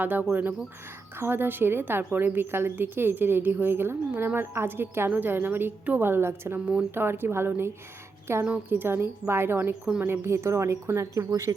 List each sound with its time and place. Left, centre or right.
0.0 s a woman's voice: right